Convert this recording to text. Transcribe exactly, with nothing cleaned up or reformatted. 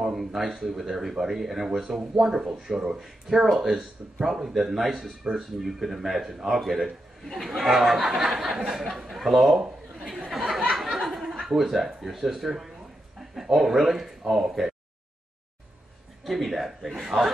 Nicely with everybody, and it was a wonderful show. To Carol is the, probably the nicest person you could imagine. I'll get it. Uh, hello? Who is that? Your sister? Oh, really? Oh, okay. Give me that thing. I'll